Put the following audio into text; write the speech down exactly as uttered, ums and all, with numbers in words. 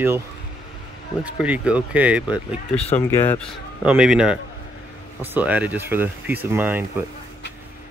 Looks pretty okay, but like there's some gaps. Oh, maybe not. I'll still add it just for the peace of mind, but.